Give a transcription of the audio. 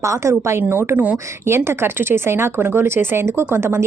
పాత రూపాయి నోటును ఎంత ఖర్చు చేసైనా కొనుగోలు చేసేందుకు కొంతమంది.